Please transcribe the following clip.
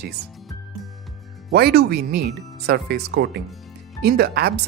Why do we need surface coating? In the absence